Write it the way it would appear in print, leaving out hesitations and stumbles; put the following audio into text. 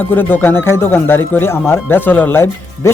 করে দোকানে খাই, দোকানদারি করি, আমার ব্যাচেলর লাইফ বেশ।